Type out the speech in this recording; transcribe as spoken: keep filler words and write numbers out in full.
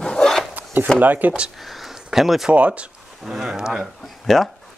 If you like it, Henry Ford. Yeah. Yeah?